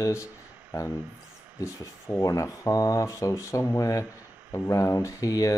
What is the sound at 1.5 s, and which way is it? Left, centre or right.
Speech, left.